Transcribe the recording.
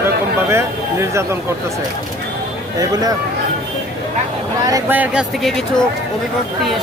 এরকমভাবে নির্যাতন করতেছে, এই বলে। আরেক ভাইয়ের কাছ থেকে কিছু অভিব্যক্তি।